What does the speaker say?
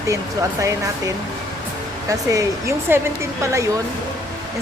So, antayin natin. Kasi yung 17 pala yun. Yung